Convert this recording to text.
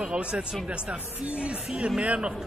Voraussetzung, dass da viel, viel mehr noch